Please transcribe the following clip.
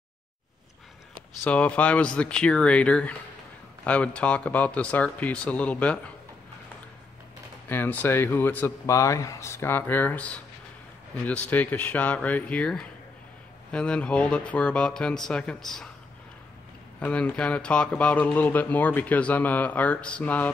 So if I was the curator, I would talk about this art piece a little bit and say who it's by, Scott Harris, and just take a shot right here and then hold it for about 10 seconds and then kind of talk about it a little bit more because I'm a art snob.